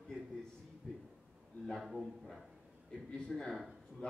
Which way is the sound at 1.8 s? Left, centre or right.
Centre.